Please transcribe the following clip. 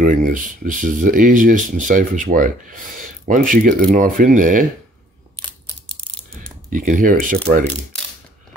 Doing this. This is the easiest and safest way. Once you get the knife in there, you can hear it separating.